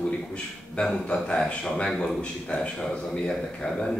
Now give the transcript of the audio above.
Bemutatása, megvalósítása az, ami érdekel bennünket.